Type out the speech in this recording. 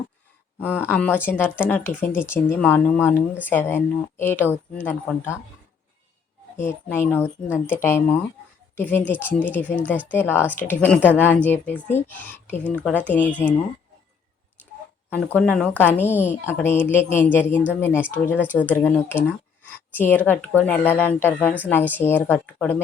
అమ్మ వచ్చిన తర్వాత నాకు టిఫిన్ తెచ్చింది. మార్నింగ్ మార్నింగ్ 7-8 అవుతుంది అనుకుంటా, 8-9 అవుతుంది అంతే టైము. టిఫిన్ తెచ్చింది. టిఫిన్ తెస్తే లాస్ట్ టిఫిన్ కదా అని చెప్పేసి టిఫిన్ కూడా తినేసాను అనుకున్నాను. కానీ అక్కడ వెళ్ళాక ఏం జరిగిందో మీరు నెక్స్ట్ వీడియోలో చూద్దరు కానీ, ఓకేనా? చీర కట్టుకొని వెళ్ళాలంటారు ఫ్రెండ్స్, నాకు చీర కట్టుకోవడమే.